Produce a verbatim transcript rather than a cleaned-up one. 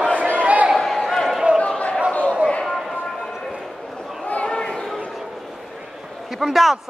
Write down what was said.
Keep him down.